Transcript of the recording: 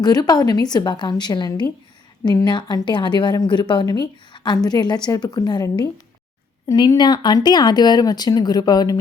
గురు పౌర్ణమి శుభాకాంక్షలండి. నిన్న అంటే ఆదివారం గురు పౌర్ణమి అందరూ ఎలా జరుపుకున్నారండి? నిన్న అంటే ఆదివారం వచ్చింది గురు పౌర్ణమి.